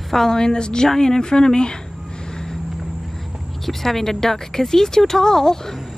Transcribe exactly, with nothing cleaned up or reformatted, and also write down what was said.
Following this giant in front of me. He keeps having to duck because he's too tall.